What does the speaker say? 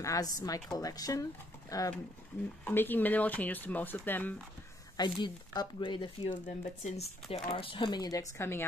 As my collection, making minimal changes to most of them. I did upgrade a few of them, but since there are so many decks coming